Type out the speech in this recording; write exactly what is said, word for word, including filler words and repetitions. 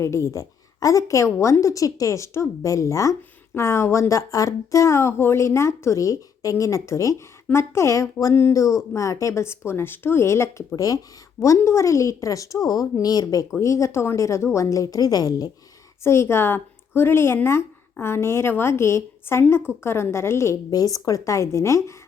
Ready ಇದೆ. ಅದಕ್ಕೆ ಒಂದು ಚಿಟ್ಟೆಯಷ್ಟು ಬೆಲ್ಲ, ಒಂದು ಅರ್ಧ ಹೋಳಿನ ತುರಿ, ತೆಂಗಿನ ತುರಿ, ಮತ್ತು ಒಂದು ಟೇಬಲ್ ಸ್ಪೂನಷ್ಟು ಏಲಕ್ಕಿ ಪುಡಿ, ಒಂದೂವರೆ ಲೀಟ್ರಷ್ಟು ನೀರು ಬೇಕು. ಈಗ ತೊಗೊಂಡಿರೋದು ಒಂದು ಲೀಟ್ರ್ ಇದೆ ಅಲ್ಲಿ. ಸೊ ಈಗ ಹುರುಳಿಯನ್ನು ನೇರವಾಗಿ ಸಣ್ಣ ಕುಕ್ಕರೊಂದರಲ್ಲಿ ಬೇಯಿಸ್ಕೊಳ್ತಾ ಇದ್ದೇನೆ.